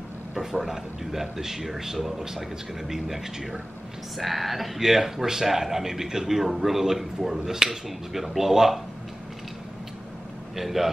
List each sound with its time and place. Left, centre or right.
0.3 s a man's voice: centre
10.5 s a man's voice: centre